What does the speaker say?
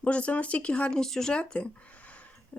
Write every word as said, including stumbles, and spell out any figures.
Боже, це настільки гарні сюжети.